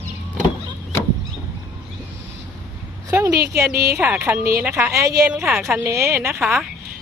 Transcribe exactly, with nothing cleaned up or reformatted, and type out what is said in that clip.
เครื่องดีเกียร์ดีค่ะ คันนี้นะคะ แอร์เย็นค่ะ คันนี้นะคะ